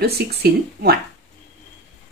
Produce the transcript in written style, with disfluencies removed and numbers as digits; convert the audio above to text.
To 6 in 1.